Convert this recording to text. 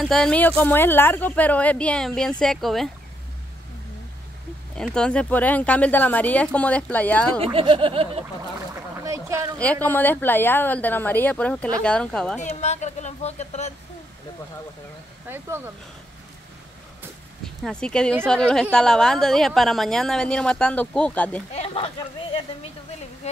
Entonces el mío como es largo, pero es bien, bien seco, ¿ves? Entonces por eso, en cambio el de la María es como desplayado. Es como desplayado el de la María, por eso es que le quedaron cabal. Sí, más creo que lo enfoque atrás. Ahí póngame. Así que de un solo los está lavando, dije, para mañana venir matando cucas. Es más, este micho sí le